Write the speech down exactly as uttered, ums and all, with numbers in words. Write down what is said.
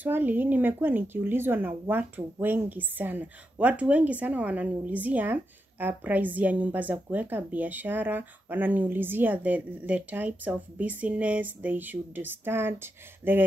Swali nimekuwa nikiulizwa na watu wengi sana. Watu wengi sana wananiulizia uh, price ya nyumba za kuweka biashara, wananiulizia the, the types of business they should start, the.